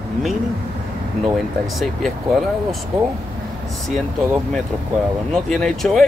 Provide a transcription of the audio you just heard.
Mini, 96 pies cuadrados o 102 metros cuadrados. No tiene HOA.